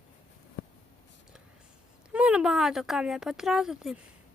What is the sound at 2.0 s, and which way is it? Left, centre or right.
Speech, centre.